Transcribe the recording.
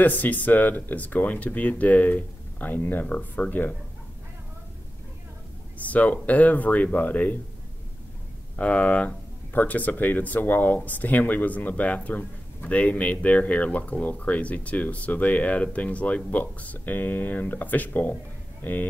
This, he said, is going to be a day I never forget. So everybody participated. So while Stanley was in the bathroom, they made their hair look a little crazy too. So they added things like books and a fishbowl.